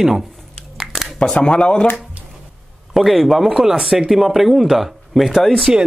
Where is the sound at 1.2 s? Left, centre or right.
Centre.